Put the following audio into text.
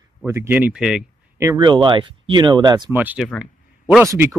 or the guinea pig. In real life, you know that's much different. What else would be cool?